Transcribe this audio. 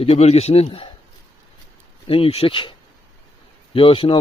Ege bölgesinin en yüksek yağışını.